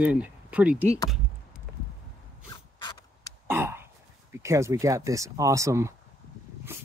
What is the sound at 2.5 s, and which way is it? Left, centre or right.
Mechanisms, centre.